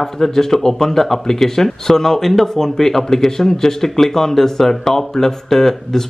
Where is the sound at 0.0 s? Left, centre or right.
Centre.